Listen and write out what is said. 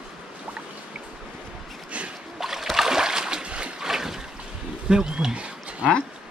Hah?